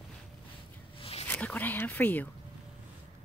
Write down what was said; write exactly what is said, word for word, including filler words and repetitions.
Look what I have for you.